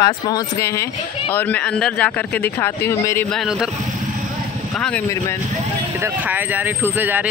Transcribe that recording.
पास पहुंच गए हैं और मैं अंदर जा कर के दिखाती हूँ। मेरी बहन उधर कहाँ गई, मेरी बहन इधर खाए जा रही, ठूसे जा रही।